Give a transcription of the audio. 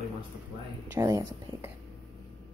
Wants to play. Charlie has a pig.